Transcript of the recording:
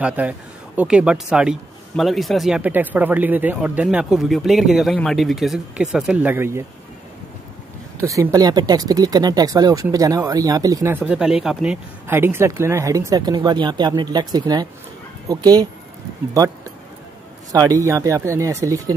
आता है। Okay but sari, मतलब इस तरह से यहाँ पे टेक्स्ट फटाफट लिख लेते हैं और then मैं आपको वीडियो प्ले करके दिखाता हूँ कि हमारी वीडियो किस तरह से लग रही है। तो सिंपल यहाँ पे टेक्स्ट पे क्लिक करना है, टेक्स्ट वाले ऑप्शन पे जाना है और यहाँ पे लिखना है। सबसे पहले एक आपने हेडिंग सेलेक्ट करना है। हेडिंग सेलेक्ट करने के बाद यहाँ पे आपने टेक्स्ट लिखना है ओके बट साड़ी, यहाँ पे आपने ऐसे लिख लेना।